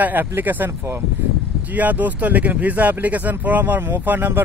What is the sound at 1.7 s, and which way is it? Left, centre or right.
Speech, right.